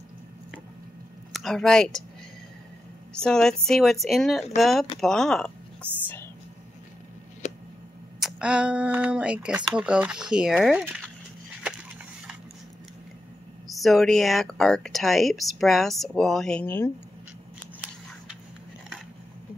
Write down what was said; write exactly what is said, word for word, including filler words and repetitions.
All right, so let's see what's in the box. Um, I guess we'll go here. Zodiac Archetypes, brass wall hanging.